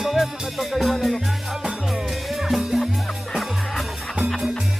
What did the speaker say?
Eso me toca llevarle al hospital.